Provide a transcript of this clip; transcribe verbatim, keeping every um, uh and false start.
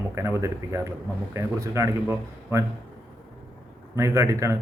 മമ്മൂക്കനെ അവതരിപ്പിക്കാറുള്ളത്. മമ്മൂക്കനെ കുറിച്ച് കാണിക്കുമ്പോൾ വൻ കാട്ടിയിട്ടാണ്.